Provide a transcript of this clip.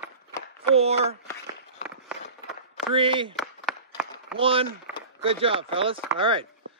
4, 3, 1. Good job, fellas. All right.